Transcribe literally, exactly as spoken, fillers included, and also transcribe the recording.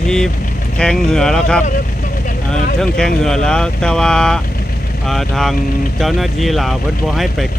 ที่แข่งเหือแล้วครับ เอ่อเทิงแข่งเหือแล้ว แต่ว่า เอ่อทางเจ้าหน้าที่ลาวเพิ่นบ่ให้ไป